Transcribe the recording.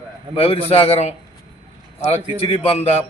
బవిరిసాగరం, అలా కిచిడి బంద.